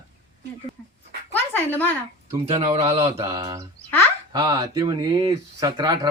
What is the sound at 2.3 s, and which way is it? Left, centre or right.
Speech, centre.